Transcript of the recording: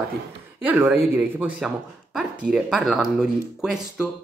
E allora io direi che possiamo partire parlando di questo.